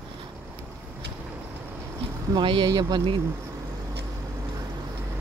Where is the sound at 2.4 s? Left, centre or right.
Right.